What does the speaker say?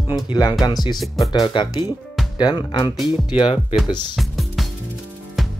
Menghilangkan sisik pada kaki dan anti diabetes.